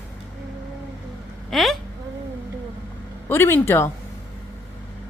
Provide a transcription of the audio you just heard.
ഏ, ഒരു മിനിറ്റോ?